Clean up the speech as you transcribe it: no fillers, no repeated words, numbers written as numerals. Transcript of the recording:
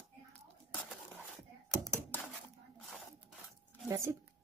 That's it.